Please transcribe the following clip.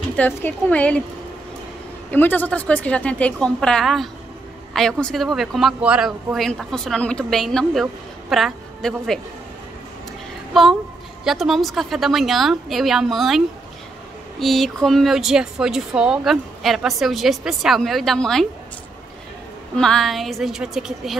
Então eu fiquei com ele. E muitas outras coisas que eu já tentei comprar, aí eu consegui devolver. Como agora o correio não tá funcionando muito bem, não deu pra devolver. Bom, já tomamos café da manhã, eu e a mãe. E como meu dia foi de folga, era pra ser o dia especial, meu e da mãe. Mas a gente vai ter que